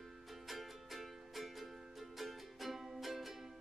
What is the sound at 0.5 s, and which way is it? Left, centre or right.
Music, centre.